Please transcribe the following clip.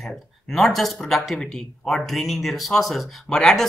Health, not just productivity or draining the resources, but at the